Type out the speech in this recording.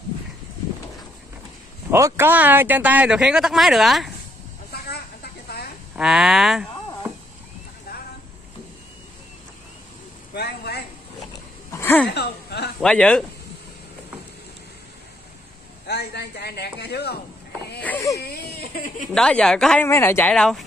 Ủa có trên tay điều khiển có tắt máy được hả? Anh tắt á, anh tắt trên tay á. À. Khoan khoan. Quá dữ. Ê, đang chạy nẹt nghe chứ không? Đó giờ có thấy mấy này chạy đâu.